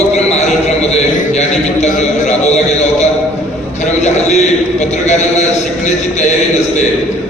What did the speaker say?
उपक्रम महाराष्ट्रामध्ये या निमित्तानं राबवला गेला होता. खरं म्हणजे हल्ली पत्रकारांना शिकण्याची तयारी नसते.